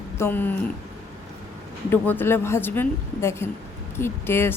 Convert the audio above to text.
একদম ডুবো তেলে ভাজবেন, দেখেন কি টেস্ট।